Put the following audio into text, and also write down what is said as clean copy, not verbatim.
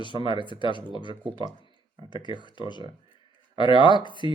В Америці теж було вже купа таких теж реакцій.